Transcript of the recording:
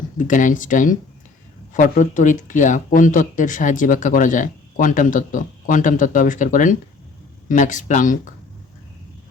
বিজ্ঞানী আইনস্টাইন। ফটোতড়িৎ ক্রিয়া কোন তত্ত্বের সাহায্যে ব্যাখ্যা করা যায়? কোয়ান্টাম তত্ত্ব। কোয়ান্টাম তত্ত্ব আবিষ্কার করেন ম্যাক্স প্লাঙ্ক।